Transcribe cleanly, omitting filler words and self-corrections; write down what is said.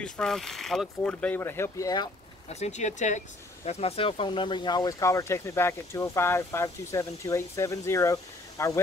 From. I look forward to being able to help you out. I sent you a text. That's my cell phone number. You can always call or text me back at 205-527-2870. Our